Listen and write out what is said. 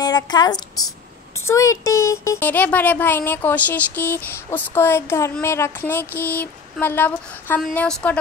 रखा स्वीटी। मेरे बड़े भाई ने कोशिश की उसको एक घर में रखने की, मतलब हमने उसको।